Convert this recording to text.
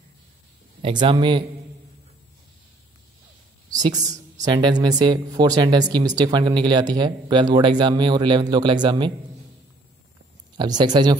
Exam में 6 sentence में से 4 सेंटेंस की मिस्टेक फाइंड करने के लिए आती है 12th board exam में और 11th local exam में। अब इस एक्सरसाइज में।